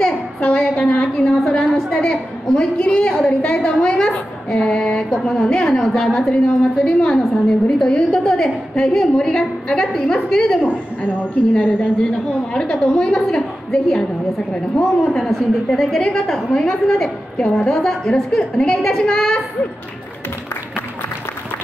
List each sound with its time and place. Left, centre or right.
0.4 s a sound: centre
1.9 s a woman's voice: centre
3.5 s a sound: centre
5.2 s a woman's voice: centre
7.0 s a woman's voice: centre
10.7 s a woman's voice: left